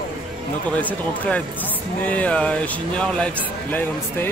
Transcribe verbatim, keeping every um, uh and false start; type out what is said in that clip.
Donc on va essayer de rentrer à Disney euh, Junior Live, Live on Stage.